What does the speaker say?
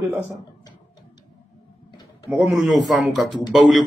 De la sa, mɔgɔ minnu y'o faamu ka tugu Bawule.